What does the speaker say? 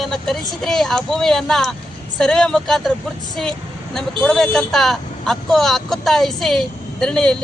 ಖರೀದಿಸಿದ್ರಿ, ಆ ಭೂಮಿಯನ್ನು ಸರ್ವೆ ಮುಖಾಂತರ ಗುರುತಿಸಿ ನಮಗೆ ಕೊಡಬೇಕಂತ ಹಕ್ಕೊತ್ತಾಯಿಸಿ ಧರಣಿಯಲ್ಲಿ.